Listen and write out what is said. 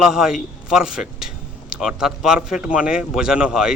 হয় পারফেক্ট, অর্থাৎ পারফেক্ট মানে বোঝানো হয়।